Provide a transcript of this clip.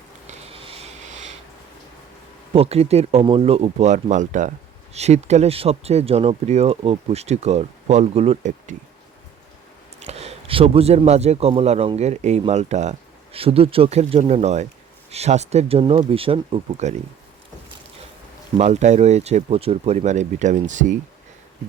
প্রকৃতির অমূল্য উপহার মাল্টা শীতকালের সবচেয়ে জনপ্রিয় ও পুষ্টিকর ফলগুলোর একটি। সবুজের মাঝে কমলা রঙের এই মাল্টা শুধু চোখের জন্য নয়, স্বাস্থ্যের জন্য ভীষণ উপকারী। মাল্টায় রয়েছে প্রচুর পরিমাণে ভিটামিন সি।